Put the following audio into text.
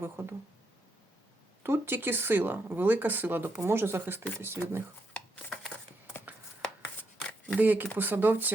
Виходу. Тут тільки сила, велика сила допоможе захиститись від них. Деякі посадовці.